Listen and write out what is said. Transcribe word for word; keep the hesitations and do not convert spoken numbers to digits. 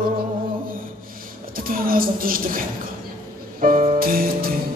А тепер разом дуже тихенько. Ти, ти.